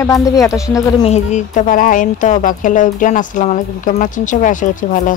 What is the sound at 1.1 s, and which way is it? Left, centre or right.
Speech, left.